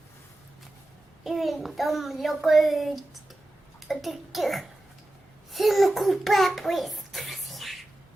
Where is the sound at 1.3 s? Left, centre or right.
Centre.